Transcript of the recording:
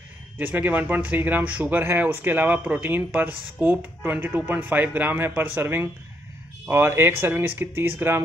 जिसमें कि 1.3 gram sugar है। उसके अलावा प्रोटीन पर स्कूप 22.5 ग्राम है पर सर्विंग, और एक सर्विंग इसकी 30 ग्राम।